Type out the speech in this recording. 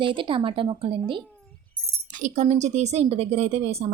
ఇదైతే టమాటా మొక్కలండి. ఇక్కడ నుంచి తీసి ఇంటి దగ్గర అయితే వేసాము.